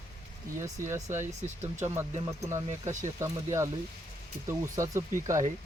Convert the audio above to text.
SSI सिस्टमच्या माध्यमातून आम्ही एका शेतामध्ये आलोय. तिथं ऊसाचं पीक आहे.